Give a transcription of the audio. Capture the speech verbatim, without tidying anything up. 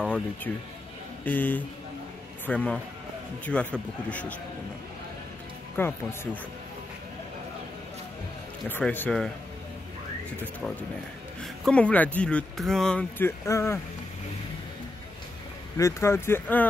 Parole de Dieu. Et vraiment, Dieu a fait beaucoup de choses pour nous. Qu'en pensez-vous? Mes frères et sœurs, c'est extraordinaire. Comme on vous l'a dit, le trente et un, le trente et un.